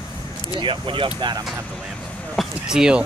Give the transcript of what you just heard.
When you have that, I'm going to have the Lambo. Deal.